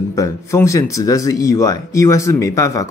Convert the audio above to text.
本。风险指的是意外，意外是没办法。